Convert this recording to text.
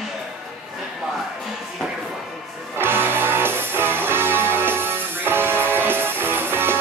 Zip line.